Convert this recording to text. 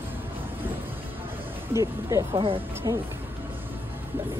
Get that for her tank. Let me